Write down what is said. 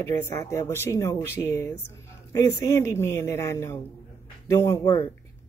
Address out there, but she knows who she is. It's handyman that I know doing work.